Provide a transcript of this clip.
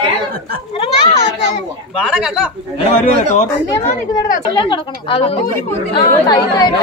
എല്ലാം കൊടുക്കണം.